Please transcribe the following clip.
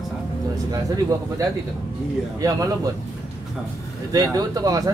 Tuh, si Kalasa dibawa ke Pejanti tuh. Iya. Iya, malu buat. Itu tuh kalau nggak salah.